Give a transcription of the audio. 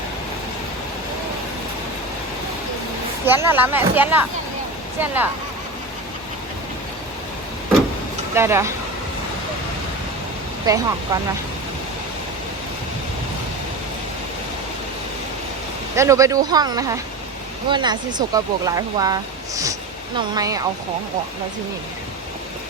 เสียนแล้วล่ะแม่เสียนแล้ว เสียนแล้ว เดี๋ยวเดี๋ยว ไปห้องก่อนนะ เดี๋ยวหนูไปดูห้องนะคะ เมื่อหนาสิสกปรกหลายเพราะว่า น้องไม่เอาของออกแล้วที่นี่